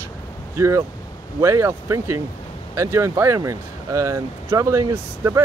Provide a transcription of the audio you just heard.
Your way of thinking and your environment. And traveling is the best.